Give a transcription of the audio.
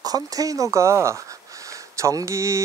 컨테이너가 전기